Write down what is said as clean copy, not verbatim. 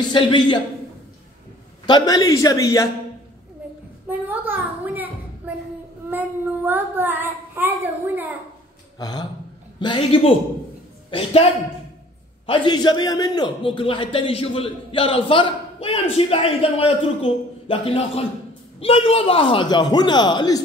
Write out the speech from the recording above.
السلبية. طيب ما الإيجابية؟ من وضع هنا، من وضع هذا هنا. ما يجبه، احتج، هذه إيجابية منه. ممكن واحد تاني يشوف يرى الفرع ويمشي بعيدا ويتركه، لكنه قال من وضع هذا هنا؟